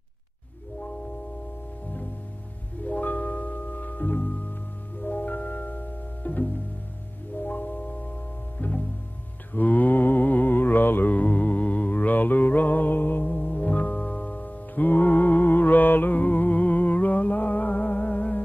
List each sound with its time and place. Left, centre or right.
2.8 s music: left
9.5 s mantra: left